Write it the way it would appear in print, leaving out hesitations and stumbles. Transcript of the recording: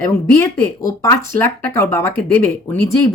এবং বিয়েতে ও 5 লাখ টাকা ওর বাবাকে দেবে, ও নিজেই।